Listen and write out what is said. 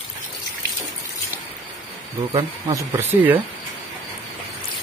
Tuh kan masih bersih ya.